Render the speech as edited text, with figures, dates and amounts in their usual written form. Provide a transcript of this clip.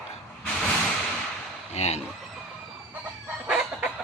Ayan.